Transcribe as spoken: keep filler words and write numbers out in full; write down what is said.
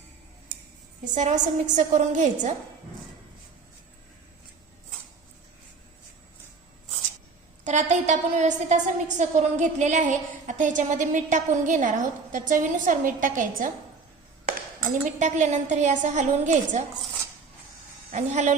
हे सर्व असं मिक्स करून घ्यायचं. तर आता इथं आपण व्यवस्थित असं मिक्स करून घेतलेलं आहे. आता ह्याच्यामध्ये मीठ टाकून घेणार आहोत. तर चवीनुसार मीठ टाकायचं आणि मीठ टाकल्यानंतर हे असं हलवून घ्यायचं आणि हलवलं.